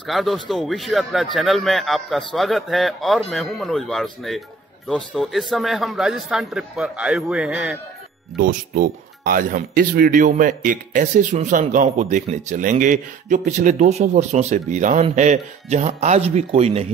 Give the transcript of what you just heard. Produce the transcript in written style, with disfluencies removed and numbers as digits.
नमस्कार दोस्तों, विश्व यात्रा चैनल में आपका स्वागत है और मैं हूं मनोज वार्ष्णेय। दोस्तों, इस समय हम राजस्थान ट्रिप पर आए हुए हैं। दोस्तों, आज हम इस वीडियो में एक ऐसे सुनसान गांव को देखने चलेंगे जो पिछले 200 वर्षों से वीरान है, जहां आज भी कोई नहीं।